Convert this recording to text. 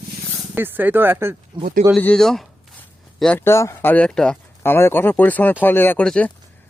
সেই তো একটা ভর্তি করে দিয়েছে, একটা আর একটা। আমাদের কঠোর পরিশ্রমের ফল এরা করেছে।